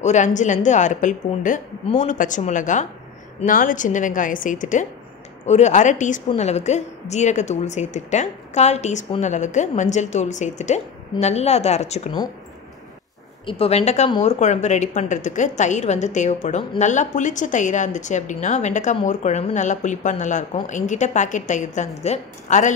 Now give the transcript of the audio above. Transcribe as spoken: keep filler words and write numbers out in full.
ஒரு அஞ்சுலேருந்து ஆறு பல் பூண்டு, மூணு பச்சை மிளகா, நாலு சின்ன வெங்காயம் சேர்த்துட்டு ஒரு அரை டீஸ்பூன் அளவுக்கு ஜீரகத்தூள் சேர்த்துக்கிட்டேன். கால் டீஸ்பூன் அளவுக்கு மஞ்சள் தூள் சேர்த்துட்டு நல்லா அதை அரைச்சிக்கணும். இப்போ வெண்டைக்காய் மோர் குழம்பு ரெடி பண்ணுறதுக்கு தயிர் வந்து தேவைப்படும். நல்லா புளிச்ச தயிராக இருந்துச்சு அப்படின்னா வெண்டைக்காய் மோர் குழம்பு நல்லா புளிப்பாக நல்லாயிருக்கும். எங்கிட்ட பேக்கெட் தயிர் தான் இருந்தது. அரை